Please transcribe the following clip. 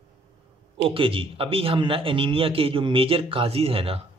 Okay जी, अभी हम ना एनीमिया के जो मेजर काजेज हैं ना।